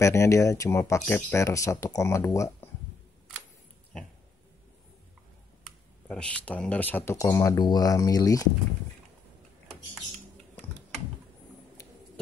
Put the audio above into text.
Pernya dia cuma pakai per 1,2 ya. Per standar 1,2 mili.